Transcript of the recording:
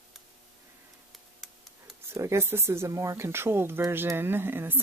So I guess this is a more controlled version in a